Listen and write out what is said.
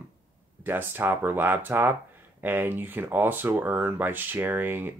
desktop or laptop. And you can also earn by sharing.